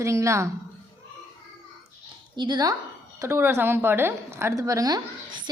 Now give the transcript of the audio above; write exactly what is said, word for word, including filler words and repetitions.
சரிங்களா? இதுதான் தொடுகோடோட சமன்பாடு. அடுத்து பாருங்கள்.